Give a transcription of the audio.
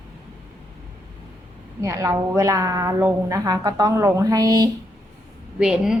เนี่ยเราเวลาลงนะคะ ก็ต้องลงให้ เว้น